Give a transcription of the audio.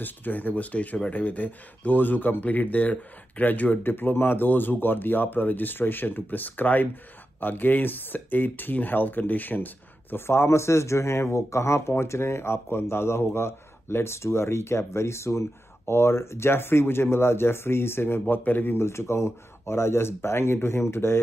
जो है वो स्टेज पे बैठे हुए थे, those who completed their graduate diploma, those who got the AHPRA registration to prescribe against 18 health conditions. तो फार्मासिस्ट जो हैं वो कहाँ पहुँच रहे हैं, आपको अंदाज़ा होगा। Let's do a recap very soon. और जेफरी मुझे मिला, जेफरी से मैं बहुत पहले भी मिल चुका हूँ और I just bang into him today.